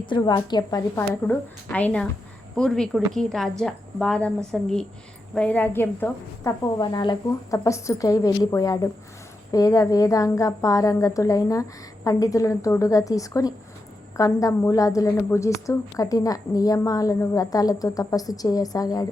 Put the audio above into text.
పితృవాక్య పరిపాలకుడు అయిన పూర్వీకుడికి రాజ్య భారమొసగి వైరాగ్యంతో తపోవనాలకు తపస్సుకై వెళ్ళిపోయాడు. వేద వేదాంగ పారంగతులైన పండితులను తోడుగా తీసుకొని కందమూలాదులను భుజిస్తూ కఠిన నియమాలను వ్రతాలతో తపస్సు చేయసాగాడు.